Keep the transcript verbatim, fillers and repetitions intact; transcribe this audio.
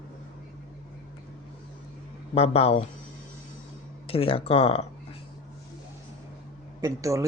เบาๆ ที่เหลือก็ เป็นตัวเลือก